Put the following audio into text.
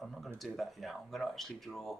I'm not going to do that yet. I'm going to actually draw.